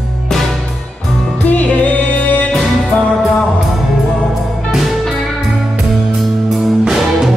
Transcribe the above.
Being too far gone.